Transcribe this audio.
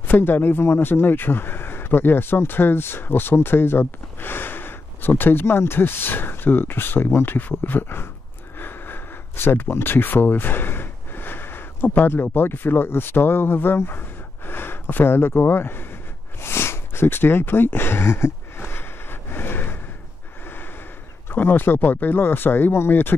Thing down even when it's in neutral. But yeah, Zontes or Zontes, Zontes Mantis. Does it just say 125? It said 125. Not bad little bike if you like the style of them. I think they look alright. 68 plate. Quite a nice little bike, but like I say, he want me to